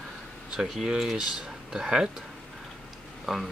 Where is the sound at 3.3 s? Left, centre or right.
Centre.